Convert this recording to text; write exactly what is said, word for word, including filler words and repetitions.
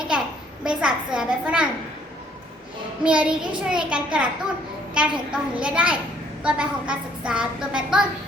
แก่ใบสาบเสือใบฝรั่ง มีฤทธิ์ที่ช่วยในการกระตุ้นการแข็งตัวของเลือดได้ ตัวแปรของการศึกษา ตัวแปรต้น